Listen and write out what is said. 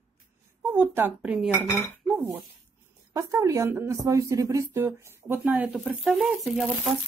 Ну, вот так примерно. Ну вот. Поставлю я на свою серебристую, вот на эту, представляете, я вот